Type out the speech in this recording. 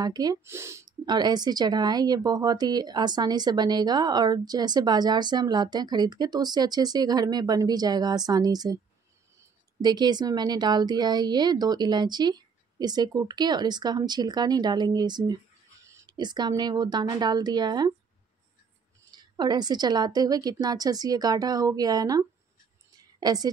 के और ऐसे चढ़ाएं। ये बहुत ही आसानी से बनेगा और जैसे बाज़ार से हम लाते हैं ख़रीद के तो उससे अच्छे से घर में बन भी जाएगा आसानी से। देखिए इसमें मैंने डाल दिया है ये 2 इलायची, इसे कूट के, और इसका हम छिलका नहीं डालेंगे इसमें, इसका हमने वो दाना डाल दिया है। और ऐसे चलाते हुए कितना अच्छा से ये गाढ़ा हो गया है ना, ऐसे।